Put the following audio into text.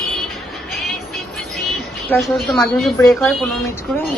Class হতে তো মাঝে মাঝে ব্রেক হয় 15 মিনিট করে।